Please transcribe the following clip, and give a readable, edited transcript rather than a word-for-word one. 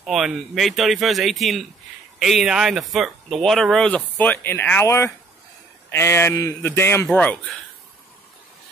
On May 31st, 1889, the water rose a foot an hour, and the dam broke.